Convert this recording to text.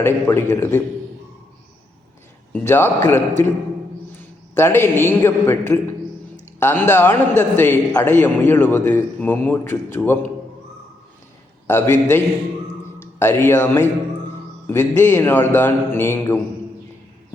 தடைப்படுகிறது. ஜாக்கிரத்தில் தடை நீங்க பெற்று அந்த ஆனந்தத்தை அடைய முயலுவது முமுட்சுத்துவம். அவித்தை அறியாமை வித்தையினால்தான் நீங்கும்.